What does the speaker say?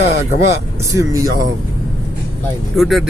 ကမ္ဘာအဆင့်မီအောင် လိုက်နေ တိုးတက်။